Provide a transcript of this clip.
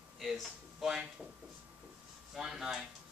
is 0.19.